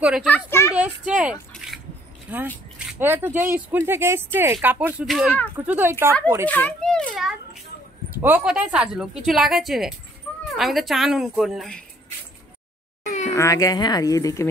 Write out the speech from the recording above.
করেছে, স্কুল দিয়ে এসছে। হ্যাঁ, এরা তো যেই স্কুল থেকে এসছে, কাপড় শুধু ওই টপ পরেছে। ও কোথায় সাজলো, কিছু লাগাচ্ছে? আমি তো চান উন করলাম। आ गए हैं और ये देखिए।